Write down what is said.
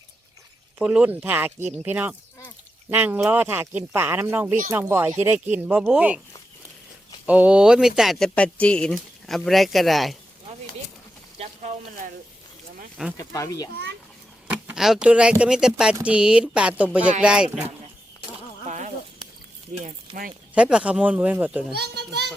ผู้รุ่นถ่ากินพี่น้อง นั่งรอถ่ากินป่าน้ำน้องบิ๊กน้องบอยจะได้กินบ่บุ โอ้ยมีแต่ปลาจีนเอาอะไรก็ได้ มาพี่บิ๊กจับเข้ามันน่ะเดี๋ยวมากับปลาเวีย เอาตัวไรก็มีแต่ปลาจีนปลาตัวบ่อยากได้นะ ปลาเวียไม่ ใช้ปลาขโมนบ่แม่นบ่ตัวนั้น